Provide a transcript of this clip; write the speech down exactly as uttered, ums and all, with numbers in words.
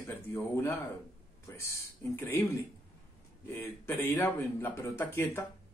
Perdió una, pues, increíble. Eh, Pereira en la pelota quieta.